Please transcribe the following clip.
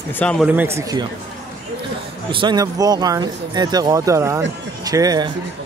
این سمبل مکزیکی ها. دوستان، اینا واقعا اعتقاد دارن که.